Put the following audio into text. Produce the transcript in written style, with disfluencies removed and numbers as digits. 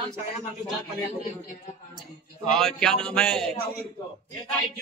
और क्या नाम है?